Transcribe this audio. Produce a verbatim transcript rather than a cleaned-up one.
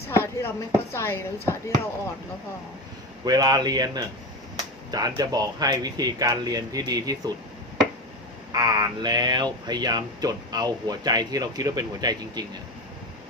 ชาที่เราไม่เข้าใจและวิชาที่เราอ่อนก็พอ เวลาเรียนน่ะอาจารย์จะบอกให้วิธีการเรียนที่ดีที่สุด อ่านแล้วพยายามจดเอาหัวใจที่เราคิดว่าเป็นหัวใจจริงๆอ่ะ